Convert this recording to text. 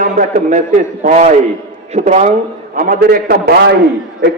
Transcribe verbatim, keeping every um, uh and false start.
আমরা একটা মেসেজ পাই। সুতরাং আমাদের একটা ভাই।